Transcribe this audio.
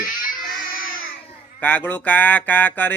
કાગડો કા કા કરે.